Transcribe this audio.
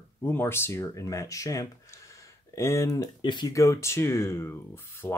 Umar Sear, and Matt Shamp. And if you go to